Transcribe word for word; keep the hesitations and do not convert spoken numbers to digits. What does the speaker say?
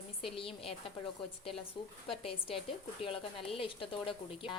വെർമിസെല്ലിയും ഏത്തപ്പഴമൊക്കെ വെച്ചിട്ടെല്ലാം super ടേസ്റ്റായിട്ട് കുട്ടികളൊക്കെ നല്ല ഇഷ്ടത്തോടെ കുടിക്കും.